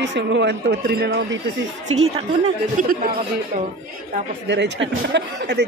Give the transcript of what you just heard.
Sis, 1, 2, 3 na lang ako dito, sis. Sige, takbo na. Lulusot na ako dito. Tapos diretso na.